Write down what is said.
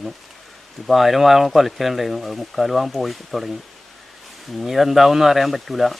ഇപ്പോൾ 1000 വാഴ കൊലച്ചിട്ടുണ്ടായിരുന്നു. അത് മുക്കാൽ ഭാഗം പോയി തുടങ്ങി. ഇനി ഇതെന്താവുമെന്ന് അറിയാൻ പറ്റില്ല.